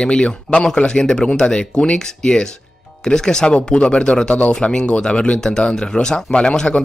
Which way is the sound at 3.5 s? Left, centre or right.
Left.